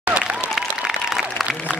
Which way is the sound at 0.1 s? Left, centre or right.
Centre.